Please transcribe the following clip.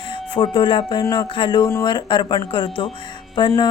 फोटोला आपण खालून वर अर्पण करतो, पण.